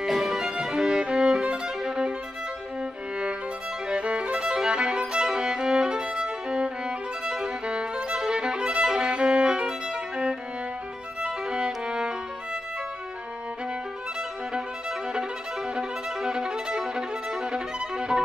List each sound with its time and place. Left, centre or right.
0.0 s music: centre
0.4 s music: centre
1.8 s violin: centre
2.8 s music: right
3.9 s violin: right
4.4 s violin: centre
11.2 s music: right
14.5 s violin: centre